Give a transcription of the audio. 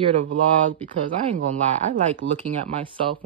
To vlog because I ain't gonna lie, I like looking at myself.